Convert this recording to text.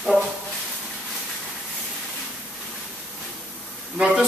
Up. Not this.